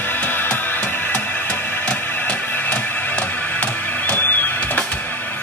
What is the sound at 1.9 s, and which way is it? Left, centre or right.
Music, left.